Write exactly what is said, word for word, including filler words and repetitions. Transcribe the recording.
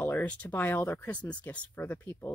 to buy all their Christmas gifts for the people.